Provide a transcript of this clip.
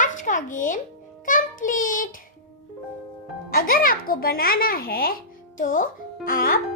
आज का game complete. अगर आपको बनाना है तो आप।